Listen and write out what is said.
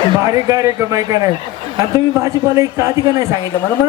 भारी कार्यक्रम आहे का नाही? आणि तुम्ही भाजीपाला एक आधी का नाही सांगितलं मला? मला.